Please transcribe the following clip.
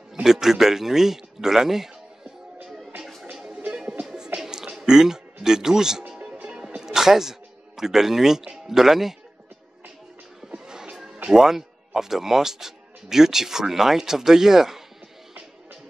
Des plus belles nuits de l'année. Une des 12, 13 plus belles nuits de l'année. One of the most beautiful nights of the year.